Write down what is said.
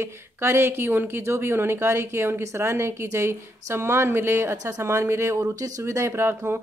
कार्य की उनकी जो भी उन्होंने कार्य किया उनकी सराहना की जाए, सम्मान मिले, अच्छा सम्मान मिले और उचित सुविधाएं प्राप्त हों।